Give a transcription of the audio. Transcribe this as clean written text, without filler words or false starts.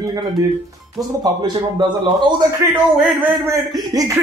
Gonna live. Because the population bomb does a lot. Oh, the crit! Oh, wait, wait, wait. He